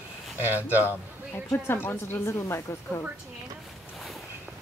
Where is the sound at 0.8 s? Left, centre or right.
Left.